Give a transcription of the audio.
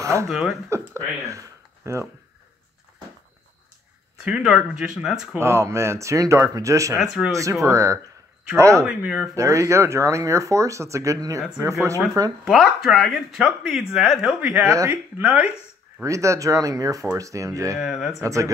I'll do it. Right here. Yep. Toon Dark Magician, that's cool. Oh, man. Toon Dark Magician. That's really cool. super rare. Drowning Mirror Force. There you go. Drowning Mirror Force. That's a good Mirror Force reprint. Block Dragon. Chuck needs that. He'll be happy. Yeah. Nice. Read that Drowning Mirror Force, DMJ. Yeah, that's a